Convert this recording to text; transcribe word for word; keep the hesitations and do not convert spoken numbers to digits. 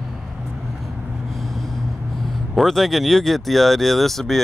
We're thinking you get the idea this would be